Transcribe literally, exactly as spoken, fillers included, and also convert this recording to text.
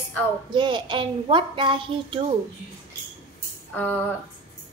Old. Yeah, and what does he do? Uh,